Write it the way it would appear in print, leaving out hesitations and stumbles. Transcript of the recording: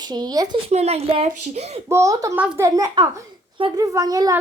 Jesteśmy najlepsi, bo to ma w DNA. Nagrywanie.